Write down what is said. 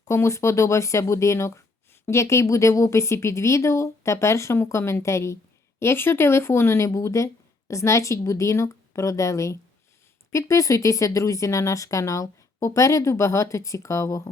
Кому сподобався будинок, який буде в описі під відео та першому коментарі. Якщо телефону не буде, значить, будинок продали. Підписуйтеся, друзі, на наш канал. Попереду багато цікавого.